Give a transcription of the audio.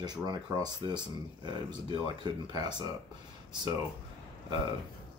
Just run across this, and it was a deal I couldn't pass up. So.